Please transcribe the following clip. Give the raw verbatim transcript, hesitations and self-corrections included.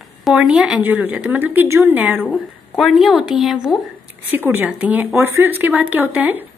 Cornea angel हो जाता है, मतलब कि जो नैरो कॉर्निया होती हैं वो सिकुड़ जाती हैं। और फिर उसके बाद क्या होता है?